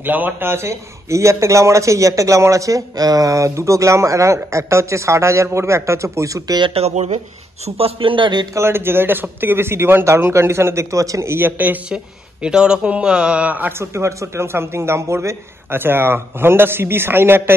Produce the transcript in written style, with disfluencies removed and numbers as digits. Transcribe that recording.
গ্ল্যামারটা আছে, এই একটা গ্ল্যামার আছে, এই একটা গ্ল্যামার আছে, দুটো গ্ল্যামার, একটা হচ্ছে 60,000 পড়বে, একটা হচ্ছে 65,000 টাকা পড়বে। Super Splendor red কালারের যে গাড়িটা সব থেকে বেশি ডিমান্ড, দারুণ কন্ডিশনে দেখতে পাচ্ছেন, এই একটা এসছে, এটা ওরকম 68-68 এরকম সামথিং দাম পড়বে। আচ্ছা, হন্ডা সিবি শাইন একটা।